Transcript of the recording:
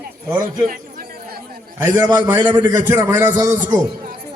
ఎవరు? హైదరాబాద్ మహిళా మీటింగ్ వచ్చిరా? మహిళా సదస్సుకు.